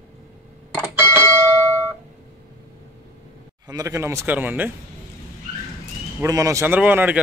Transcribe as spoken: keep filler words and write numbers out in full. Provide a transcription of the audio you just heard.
అందరికీ నమస్కారం అండి. ఇప్పుడు మనం చంద్రబాబు నాయుడు గారి.